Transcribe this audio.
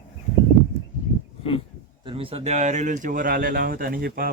तर मी सध्या रेल्वेच्या वर आलेला आहोत आणि हे पहा.